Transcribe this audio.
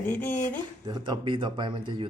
ดีๆนี่ เดี๋ยวต่อปีต่อไปมันจะอยู่